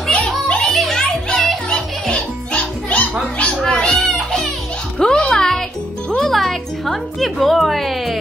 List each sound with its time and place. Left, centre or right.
0.1 s music: centre
0.7 s music: centre
2.1 s music: left
3.3 s a sound: centre
4.0 s music: centre